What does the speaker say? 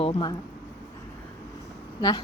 มานะ